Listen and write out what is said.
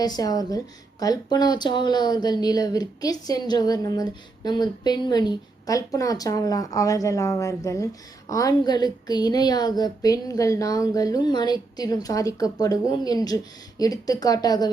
அவர்கள் கல்பனா சாவ்லா அவர்கள் நிலவிற்கே சென்றவர். நமது பெண்மணி கல்பனா சாவ்லா அவர்கள் ஆண்களுக்கு இணையாக பெண்கள் நாங்களும் அனைத்திலும் சாதிக்கப்படுவோம் என்று எடுத்துக்காட்டாக.